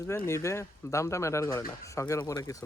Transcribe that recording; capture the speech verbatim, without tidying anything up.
নিবে, দামটা ম্যাটার করে না, শখের উপরে কিছু।